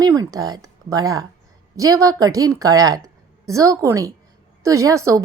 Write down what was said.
म्हणतात, बाळा, जेव्हा कठीण काळात जो कोणी तुझ्यासोबत.